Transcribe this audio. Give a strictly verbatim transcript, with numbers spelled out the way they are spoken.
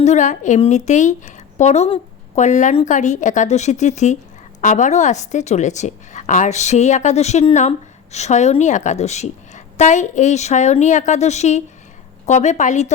বন্ধুরা, এমনিতেই পরম কল্যাণকারী একাদশী তিথি আবারও আসতে চলেছে, আর সেই একাদশীর নাম শয়নী একাদশী। তাই এই শয়নী একাদশী কবে পালিত?